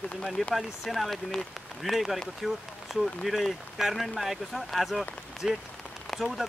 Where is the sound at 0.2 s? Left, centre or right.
Centre.